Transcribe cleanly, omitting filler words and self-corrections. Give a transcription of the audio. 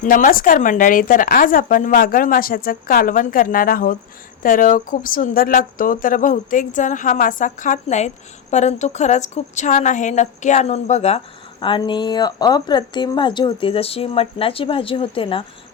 नमस्कार मंडळी, तर आज आपण वाघळ माशाचं कालवण करणार आहोत. तर खूप सुंदर लागतो. तर बहुतेक जण हा मासा खात नाहीत, परंतु खरंच खूप छान आहे, नक्की आणून बघा. आणि अप्रतिम भाजी होती, जशी मटणाची भाजी होते ना.